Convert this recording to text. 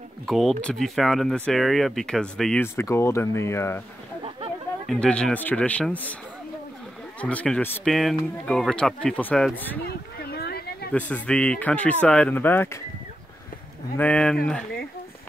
Gold to be found in this area because they use the gold in the indigenous traditions. So I'm just going to do a spin, go over top of people's heads. This is the countryside in the back. And then